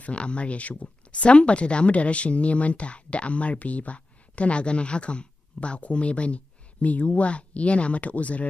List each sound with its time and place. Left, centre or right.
0.0 s speech: left